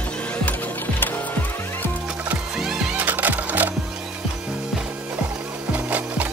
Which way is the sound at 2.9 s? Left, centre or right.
Right.